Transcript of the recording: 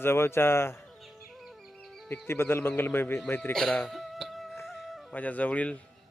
जवळच्या व्यक्तीबद्दल मंगलमय मैत्री करा. माझ्या जवळील.